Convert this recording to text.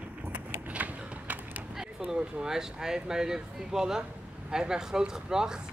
Van de Horizon. Hij heeft mij leren voetballen. Hij heeft mij groot gebracht.